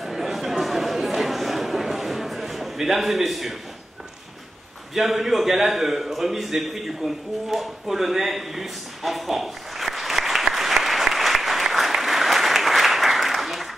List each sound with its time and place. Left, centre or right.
0.0 s chatter: centre
4.9 s a man's voice: centre
7.5 s a sound: centre